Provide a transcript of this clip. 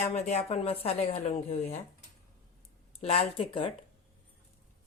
यामध्ये आपण मसाले घालून घेऊया. लाल तिखट.